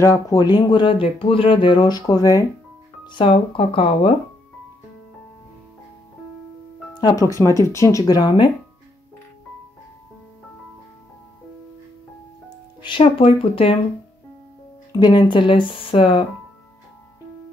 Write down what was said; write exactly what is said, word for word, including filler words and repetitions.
Cu o lingură de pudră de roșcove sau cacao, aproximativ cinci grame, și apoi putem, bineînțeles, să